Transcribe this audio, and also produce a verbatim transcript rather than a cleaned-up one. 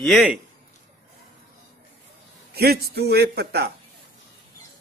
ये खींच तू एक पत्ता।